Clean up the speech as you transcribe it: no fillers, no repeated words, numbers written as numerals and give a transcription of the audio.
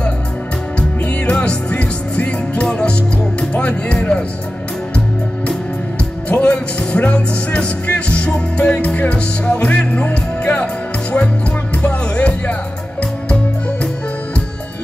Miras distinto a las compañeras. Todo el francés que supe y que sabré nunca fue culpa de ella.